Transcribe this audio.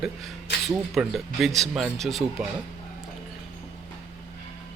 സൂപ്പുണ്ട്, veg manchow സൂപ്പാണ്.